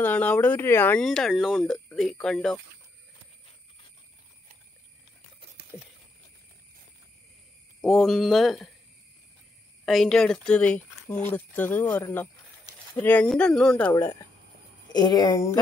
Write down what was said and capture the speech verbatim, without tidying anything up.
അതാണ് അവിടെ ഒരു രണ്ടെണ്ണം ഉണ്ട്. ദേ കണ്ടോ, ഒന്ന് അതിന്റെ അടുത്തത് മുടുത്തത് ഒരെണ്ണം, രണ്ടെണ്ണം ഉണ്ട് അവിടെ. രണ്ട്.